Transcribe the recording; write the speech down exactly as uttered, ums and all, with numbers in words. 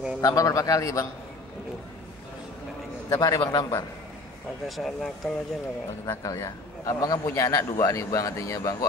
Tampar berapa kali, Bang? Aduh. Tiap hari Bang tampar? Pada saat nakal aja lah, Pak. Pada nakal ya. Abang kan punya anak dua nih, Bang, katanya Bang. Kok